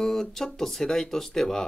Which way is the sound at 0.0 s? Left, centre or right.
Centre.